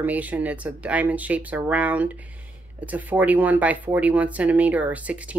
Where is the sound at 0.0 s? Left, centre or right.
Centre.